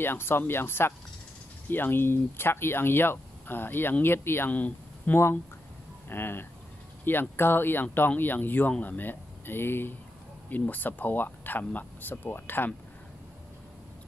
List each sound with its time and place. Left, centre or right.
0.0 s speech: left
4.5 s speech: left
5.1 s speech: left